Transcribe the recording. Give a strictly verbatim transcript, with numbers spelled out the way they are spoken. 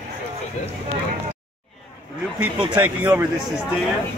New people taking over. This is Dan.